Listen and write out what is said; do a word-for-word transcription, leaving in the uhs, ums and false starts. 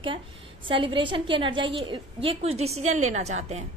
है, सेलिब्रेशन की एनर्जी, ये ये कुछ डिसीजन लेना चाहते हैं।